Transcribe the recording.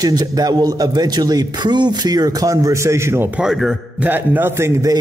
That will eventually prove to your conversational partner that nothing they